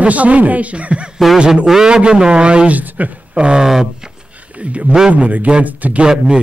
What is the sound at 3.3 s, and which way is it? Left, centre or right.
Speech, right.